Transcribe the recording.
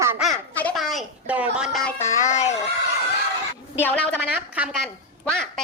อ่ะใครได้ไป โดมอนได้ไป เดี๋ยวเราจะมานับคำกันว่า